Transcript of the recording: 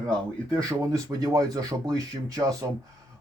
І те, що вони сподіваються, що ближчим часом.